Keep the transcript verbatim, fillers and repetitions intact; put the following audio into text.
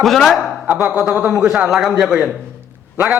বুঝো না? আব্বা, কথা কথা মুখে সা- লাগাম দিয়া কইেন, লাগাম।